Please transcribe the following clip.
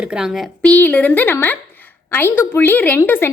இருக்கிறாங்க. பியிலிருந்து நம்ம 5.2